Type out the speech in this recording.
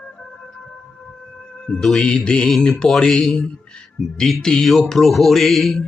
2 দিন পরে দ্বিতীয় প্রহরে।